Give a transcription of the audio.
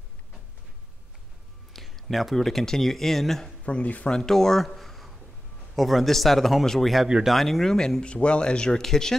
Now, if we were to continue in from the front door, over on this side of the home is where we have your dining room and as well as your kitchen.